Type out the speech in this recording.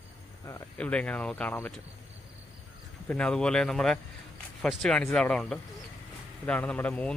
ഇവിടെ ഇങ്ങനെ നമുക്ക് കാണാൻ പറ്റും. പിന്നെ അതുപോലെ നമ്മുടെ ഫസ്റ്റ് കാണിച്ചത് അവിടെ ഉണ്ട്. ഇതാണ് നമ്മുടെ 3.